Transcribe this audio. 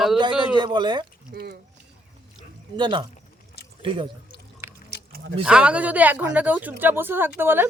সব জায়গায় যে বলে যে না ঠিক আছে। আমাকে যদি 1 ঘন্টা কেউ চুপচাপ বসে থাকতে বলে।